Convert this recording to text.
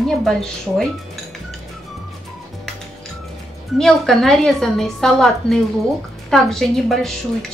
Небольшой. Мелко нарезанный салатный лук, также небольшую.